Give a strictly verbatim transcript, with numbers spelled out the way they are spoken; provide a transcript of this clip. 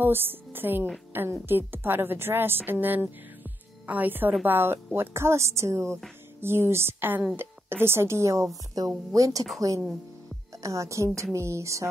Thing and did part of a dress, and then I thought about what colors to use, and this idea of the Winter Queen uh, came to me. So.